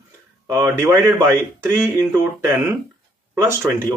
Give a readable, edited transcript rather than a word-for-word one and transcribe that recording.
Divided by 3 into 10 plus 20.